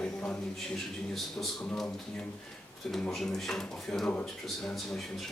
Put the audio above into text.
Panie, dzisiejszy dzień jest doskonałym dniem, w którym możemy się ofiarować przez ręce Najświętszej.